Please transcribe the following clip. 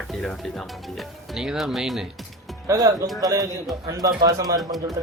கட்டிட வேண்டியதான் வண்டியை. நீங்கள் தான் மெயின். கொஞ்சம் தலையை அன்பா பாசமா இருப்பேன்னு சொல்லிட்டு.